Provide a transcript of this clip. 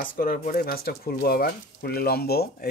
ভাঁজ করার পরে ভাঁজটা খুলবো, আবার খুললে লম্ব।